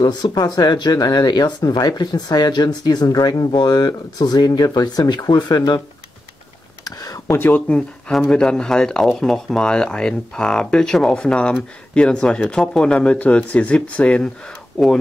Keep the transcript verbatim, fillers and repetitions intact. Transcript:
Super Saiyajin, einer der ersten weiblichen Saiyajins, die es in Dragon Ball zu sehen gibt, was ich ziemlich cool finde. Und hier unten haben wir dann halt auch nochmal ein paar Bildschirmaufnahmen. Hier dann zum Beispiel Toppo in der Mitte, C siebzehn und